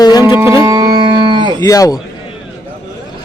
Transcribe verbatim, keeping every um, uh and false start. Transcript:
ఏం చెప్పారు ఈ ఆవు?